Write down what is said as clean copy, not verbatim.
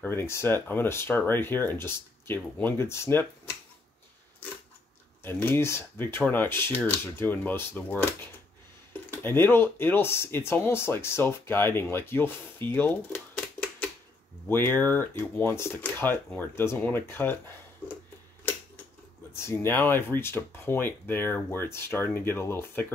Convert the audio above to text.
Everything's set. I'm going to start right here and just give it one good snip. And these Victorinox shears are doing most of the work. And it's almost like self-guiding. Like you'll feel where it wants to cut and where it doesn't want to cut. But see, now I've reached a point there where it's starting to get a little thicker.